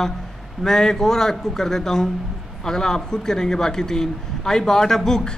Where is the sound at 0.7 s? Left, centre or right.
Centre.